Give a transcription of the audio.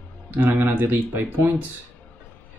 And I'm going to delete by point.